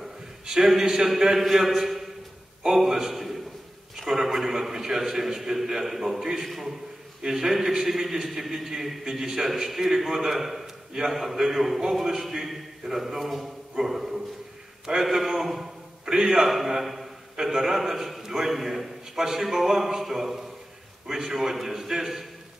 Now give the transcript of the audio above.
75 лет области. Скоро будем отмечать 75 лет и Балтийску. Из этих 75, 54 года я отдаю области и родному городу. Поэтому приятно эта радость вдвойне. Спасибо вам, что вы сегодня здесь.